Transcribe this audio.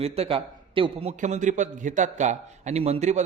मिळतं का? ते उपमुख्यमंत्रीपद घेतात का? आणि मंत्रिपद?